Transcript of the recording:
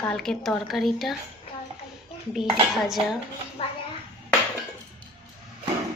কালকের তরকারিটা, বিট ভাজা।